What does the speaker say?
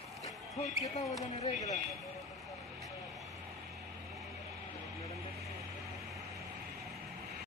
तो कितना वजन है रे एकला?